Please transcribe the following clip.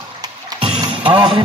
Hawak ni.